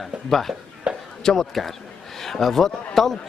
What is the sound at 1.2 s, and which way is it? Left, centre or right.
A man's voice, centre.